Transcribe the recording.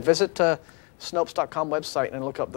Visit Snopes.com website and look up